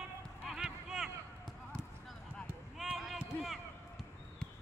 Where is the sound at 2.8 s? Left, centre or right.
Centre.